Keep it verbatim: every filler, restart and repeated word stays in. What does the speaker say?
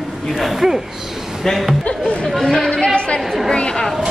Fish. And then we decided to bring it up.